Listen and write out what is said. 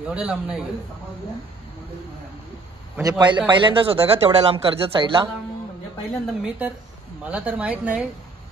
एवढे लांब नाही गेलो. म्हणजे पहिल्यांदाच होता का तेवढ्या लांब कर्जत साईडला? लांब म्हणजे पहिल्यांदा मी तर, मला तर माहित नाही.